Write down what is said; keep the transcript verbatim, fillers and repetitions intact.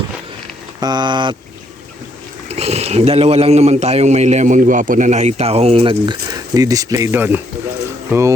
At dalawa lang naman tayong may lemon guwapo na nakita kong nag-display doon.